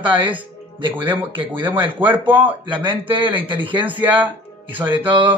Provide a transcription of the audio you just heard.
Es de que cuidemos el cuerpo, la mente, la inteligencia y sobre todo.